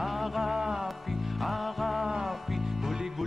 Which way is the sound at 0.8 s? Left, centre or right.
Centre.